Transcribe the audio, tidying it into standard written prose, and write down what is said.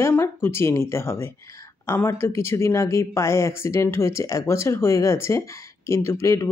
আমার কুচিয়ে নিতে হবে। আমার তো কিছুদিন আগেই পায়ে অ্যাক্সিডেন্ট হয়েছে, 1 বছর হয়ে গেছে, কিন্তু প্লেট।